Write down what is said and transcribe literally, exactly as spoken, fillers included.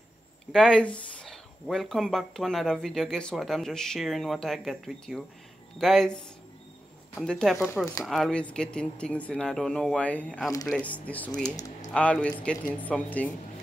Guys, welcome back to another video. Guess what? I'm just sharing what I got with you. Guys, I'm the type of person always getting things, and I don't know why I'm blessed this way. Always getting something.